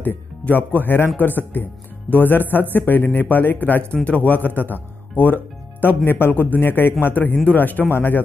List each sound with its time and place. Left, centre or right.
0.0 s speech: left